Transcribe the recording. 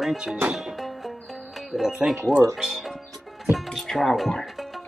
Inches that I think works. Let's try one.